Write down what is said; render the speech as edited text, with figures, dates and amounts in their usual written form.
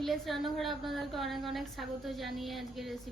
Village রান্নাঘরে আপনাদেরকে অনেক অনেক স্বাগত জানিয়ে আজকে রেসিপি।